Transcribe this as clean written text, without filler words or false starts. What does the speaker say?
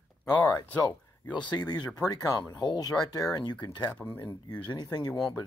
All right, so you'll see these are pretty common. Holes right there, and you can tap them and use anything you want, but